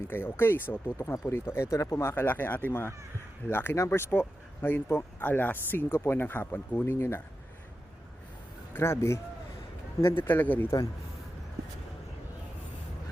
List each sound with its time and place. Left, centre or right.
0.1 s speech: left
0.9 s speech: left
2.1 s speech: left
8.7 s speech: left